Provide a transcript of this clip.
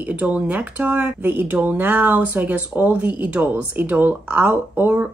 Idole Nectar, the Idole Now. So I guess all the Idoles, Idole